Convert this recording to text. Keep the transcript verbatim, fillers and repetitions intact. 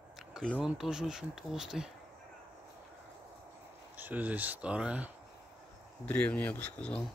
Клен тоже очень толстый. Все здесь старое, древнее, я бы сказал.